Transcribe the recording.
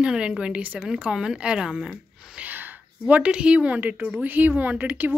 1527 common era में। What did he wanted to do? He wanted कि वो